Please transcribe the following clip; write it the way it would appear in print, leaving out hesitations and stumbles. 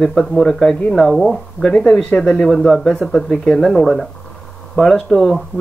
23ಕ್ಕಾಗಿ ನಾವು ಗಣಿತ ವಿಷಯದಲ್ಲಿ ಒಂದು ಅಭ್ಯಾಸ ಪತ್ರಿಕೆಯನ್ನು ನೋಡೋಣ. ಬಹಳಷ್ಟು.